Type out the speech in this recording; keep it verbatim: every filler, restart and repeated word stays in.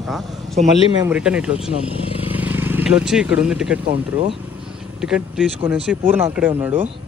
So మళ్ళీ మేము return ఇట్లా వచ్చినాము. ఇట్లా వచ్చి ఇక్కడ ఉంది ticket counter. Ticket తీసుకునేసి పూర్ణ అక్కడే ఉన్నాడు.